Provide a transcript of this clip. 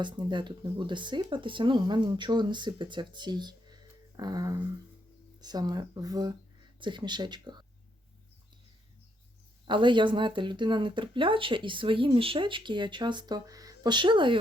Ніде тут не буде сипатися. Ну, у мене нічого не сипеться саме в цих мішечках. Але я, знаєте, людина нетерпляча, і свої мішечки я часто пошила. І